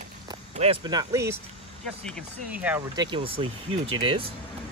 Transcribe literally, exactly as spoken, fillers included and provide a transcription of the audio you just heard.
Last but not least, just so you can see how ridiculously huge it is.